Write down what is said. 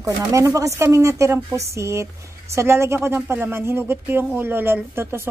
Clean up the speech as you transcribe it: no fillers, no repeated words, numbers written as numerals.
Ko na. Meron pa kasi kaming natirang pusit. So, lalagyan ko ng palaman. Hinugot ko yung ulo, tutusok.